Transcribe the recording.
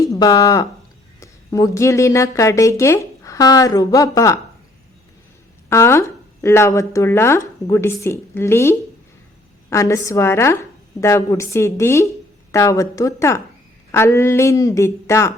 ಬಾ, ಮುಗಿಲಿನ ಕಡೆಗೆ ಹಾರುವ ಬಾ. ಅ ಲವತುಳ ಗುಡಿಸಿ ಲಿ ಅನುಸ್ವಾರ ದ ಗುಡಿಸಿ ದ ತಾವತ್ತು ತ, ಅಲ್ಲಿಂದಿತ್ತ.